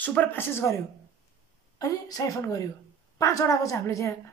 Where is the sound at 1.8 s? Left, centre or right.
Left.